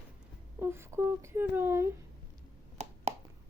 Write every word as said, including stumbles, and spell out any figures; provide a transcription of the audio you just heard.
Of, korkuyorum.